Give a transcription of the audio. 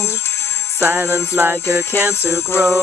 Silence like a cancer grows.